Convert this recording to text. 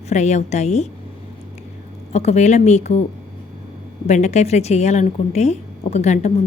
Fry అవుతాయి. ఒకవేళ మీకు బెండకాయ ఫ్రై చేయాలనుకుంటే ఒక గంట ముందు.